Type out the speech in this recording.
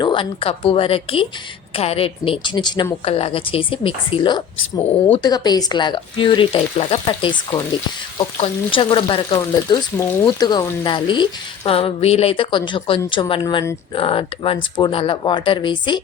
1 cup వరకు క్యారెట్ని చిన్న చిన్న ముక్కల్లాగా చేసి మిక్సీలో స్మూత్గా పేస్ట్ లాగా ప్యూరీ టైప్ లాగా పట్టేసుకోండి. ఒక కొంచెం కూడా బరక ఉండొద్దు, స్మూత్గా ఉండాలి. వీలైతే కొంచెం కొంచెం 1 స్పూన్ అలా వాటర్ వేసి.